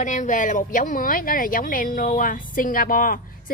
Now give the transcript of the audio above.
Em về là một giống mới, đó là giống Dendro Singapore.